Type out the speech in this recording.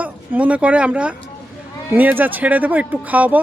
মনে করে আমরা নিয়ে যা ছেড়ে দেবো, একটু খাওয়াবো।